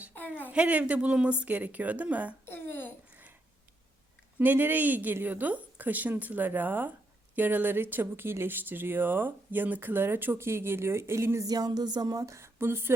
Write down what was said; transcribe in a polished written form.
Evet. Her evde bulunması gerekiyor, değil mi? Evet. Nelere iyi geliyordu? Kaşıntılara, yaraları çabuk iyileştiriyor, yanıklara çok iyi geliyor. Elimiz yandığı zaman bunu